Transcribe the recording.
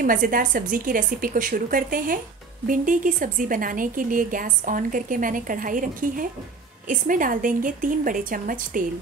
मज़ेदार सब्ज़ी की रेसिपी को शुरू करते हैं। भिंडी की सब्ज़ी बनाने के लिए गैस ऑन करके मैंने कढ़ाई रखी है। इसमें डाल देंगे 3 बड़े चम्मच तेल।